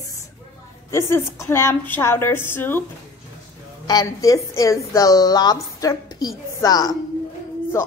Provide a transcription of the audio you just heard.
This is clam chowder soup, and this is the lobster pizza. So